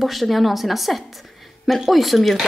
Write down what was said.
Borsten jag någonsin har sett. Men oj så mjuk.